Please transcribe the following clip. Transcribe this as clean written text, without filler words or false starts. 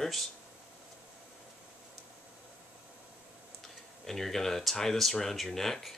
And you're going to tie this around your neck.